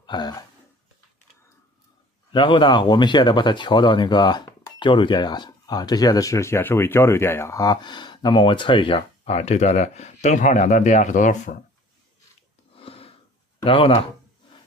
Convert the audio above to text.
哎，然后呢，我们现在把它调到那个交流电压上啊，这现在是显示为交流电压啊。那么我测一下啊，这段的灯泡两端电压是多少伏？然后呢，